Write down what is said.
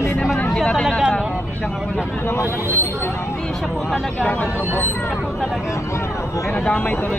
Hindi naman, hindi natin Siya talaga, no? Siya nga po na. Hindi siya po talaga. Siya po talaga. Kaya nadamay tuloy.